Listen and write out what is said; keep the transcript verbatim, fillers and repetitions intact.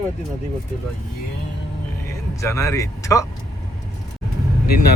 ನದಿ ಗೊತ್ತಿಲ್ಲ. ಏನ್ ಜನ ರೀ, ಥು. ನಿನ್ನ.